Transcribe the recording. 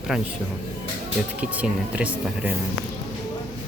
Всього. І такі ціни 300 гривень.